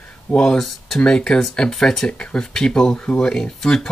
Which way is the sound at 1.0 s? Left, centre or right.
Centre.